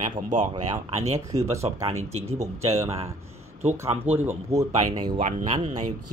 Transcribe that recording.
ผมบอกแล้ว อันนี้คือประสบการณ์จริงๆที่ผมเจอมา ทุกคำพูดที่ผมพูดไปในวันนั้นใน